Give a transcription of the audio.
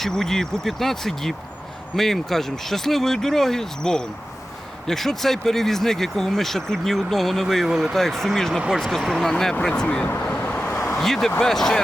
Водії по 15 діб, ми їм кажемо: щасливої дороги, з Богом. Якщо цей перевізник, якого ми ще тут ні одного не виявили, так як суміжна польська сторона не працює, їде без черги.